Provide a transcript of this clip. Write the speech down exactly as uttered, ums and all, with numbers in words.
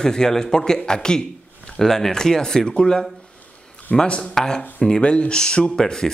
Superficiales porque aquí la energía circula más a nivel superficial.